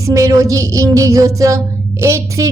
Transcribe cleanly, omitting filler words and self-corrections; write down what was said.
मे रोजी इंडिगोचं A3.